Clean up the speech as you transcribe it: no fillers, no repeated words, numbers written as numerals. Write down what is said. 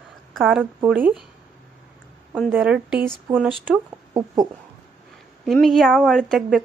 ಖಾರದ ಪುಡಿ, 1-2 ಟೀ ಸ್ಪೂನಷ್ಟು ಉಪ್ಪು. ನಿಮಗೆ ಯಾವ ಅಳತೆಗೆ ಬೇಕು.